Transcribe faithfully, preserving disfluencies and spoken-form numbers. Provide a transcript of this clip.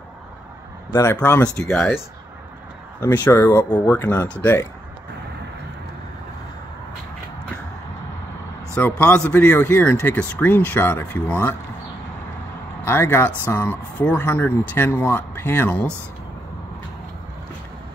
That I promised you guys. Let me show you what we're working on today. So pause the video here and take a screenshot if you want. I got some four hundred ten watt panels.